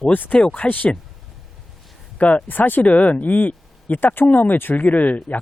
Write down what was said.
오스테오칼신. 그러니까 사실은 이 딱총나무의 줄기를